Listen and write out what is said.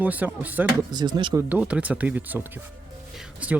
Ось це зі знижкою до 30%. Стіл.